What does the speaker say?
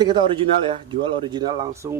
Kita original ya, jual original langsung.